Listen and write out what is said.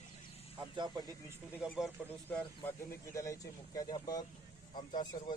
आमच्या पंडित विष्णू दिगंबर पलुसकर माध्यमिक विद्यालयाचे मुख्याध्यापक, आमचा सर्व.